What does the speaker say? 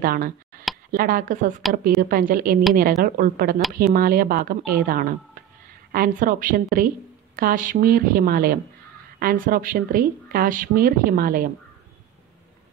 ഏതാണ്? ലഡാക്ക്, സസ്കർ, പീർ പഞ്ചൽ എന്നീ നിരകൾ ഉൾപ്പെടുന്ന ഹിമാലയ ഭാഗം ഏതാണ്? ആൻസർ ഓപ്ഷൻ 3 കാശ്മീർ ഹിമാലയം. ആൻസർ ഓപ്ഷൻ 3 കാശ്മീർ ഹിമാലയം.